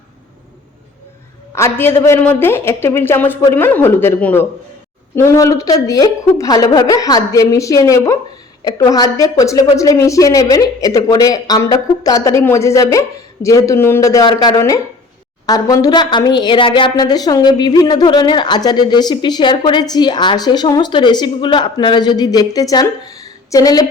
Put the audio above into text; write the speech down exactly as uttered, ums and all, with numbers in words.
আর দিয়ে দেবো এর মধ্যে এক টেবিল চামচ পরিমাণ হলুদের গুঁড়ো। নুন হলুদটা দিয়ে খুব ভালোভাবে হাত দিয়ে মিশিয়ে নেব। একটু হাত দিয়ে কচলে কচলে মিশিয়ে নেবেন, এতে করে আমটা খুব তাড়াতাড়ি মজে যাবে, যেহেতু নুনটা দেওয়ার কারণে। আর বন্ধুরা, আমি এর আগে আপনাদের সঙ্গে বিভিন্ন ধরনের আচারের রেসিপি শেয়ার করেছি, আর সেই সমস্ত রেসিপিগুলো আপনারা যদি দেখতে চান চ্যানেলে।